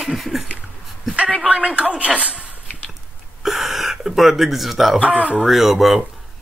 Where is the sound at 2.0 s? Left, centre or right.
Right.